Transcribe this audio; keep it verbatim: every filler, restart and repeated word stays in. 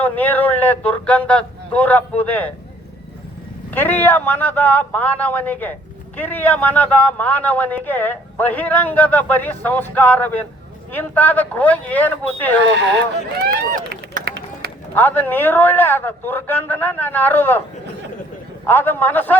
ನೀರುಳ್ಳೆ ದುರ್ಗಂಧ ದೂರಪ್ಪುದೆ. ಕಿರಿಯ ಮನದ ಮಾನವನಿಗೆ, ಕಿರಿಯ ಮನದ ಮಾನವನಿಗೆ ಬಹಿರಂಗದ ಬರಿ ಸಂಸ್ಕಾರವೇನು? ಇಂಥದಕ್ಕೆ ಹೋಗಿ ಏನು ಬುದ್ಧಿ ಹೇಳೋದು? ಅದು ನೀರುಳ್ಳೆ, ಅದ ದುರ್ಗಂಧನ ನಾನು ಅರುದು, ಅದು ಮನಸ್ಸ.